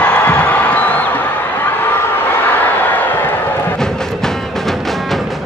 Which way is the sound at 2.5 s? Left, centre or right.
Left.